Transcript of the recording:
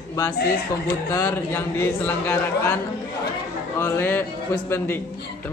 Basis komputer yang diselenggarakan oleh Puspendik.